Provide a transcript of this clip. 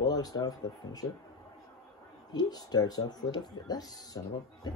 Bulldog start off with the finisher. He starts off with that son of a bitch.